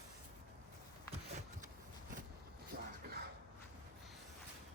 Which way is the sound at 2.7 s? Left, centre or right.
Right.